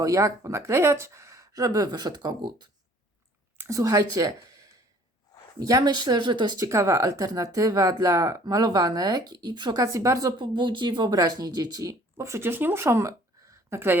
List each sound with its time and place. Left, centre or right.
0.0 s speech: right
3.7 s speech: right
6.6 s speech: right
9.8 s speech: right
10.3 s speech: right